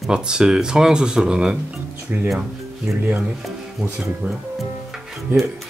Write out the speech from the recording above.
마치 성형수술하는 줄리앙, 율리앙의 모습이고요. 예.